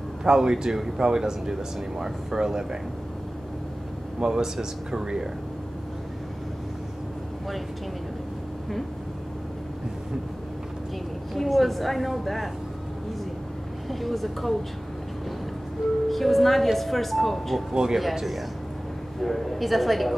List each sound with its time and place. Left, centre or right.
0.2 s speech: centre
4.2 s speech: centre
11.3 s a woman's voice: centre
13.8 s a woman's voice: centre
16.1 s a woman's voice: centre